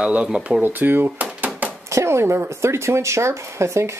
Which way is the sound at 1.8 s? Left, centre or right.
Right.